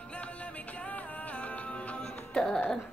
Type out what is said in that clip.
Duh.